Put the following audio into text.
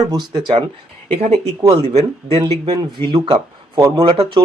বুঝতে চান, এখানে ইকুয়াল দিবেন, দেন লিখবেন ভিলুকআপ। ফর্মুলাটা।